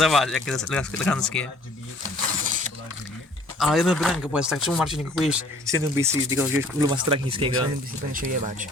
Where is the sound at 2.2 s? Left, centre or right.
Right.